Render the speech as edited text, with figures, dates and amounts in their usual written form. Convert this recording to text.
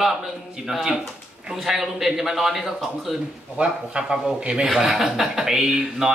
รอบหนึ่ง จิ้มน้ำจิ้ม ลุงชัยกับลุงเด่นจะมานอนนี่สัก2 คืน ครับครับครับโอเคไม่มีปัญหา ไปนอน